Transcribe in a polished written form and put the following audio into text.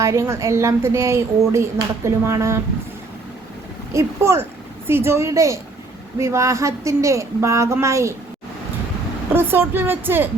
കാര്യങ്ങൾ എല്ലാം തന്നെയായി ഓടി നടക്കലുമാണ്. ഇപ്പോൾ സിജോയുടെ വിവാഹത്തിന്റെ ഭാഗമായി റിസോർട്ടിൽ വെച്ച്.